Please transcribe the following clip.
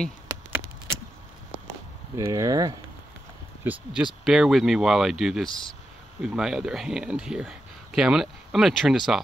There. Just bear with me while I do this with my other hand here. Okay, I'm gonna turn this off.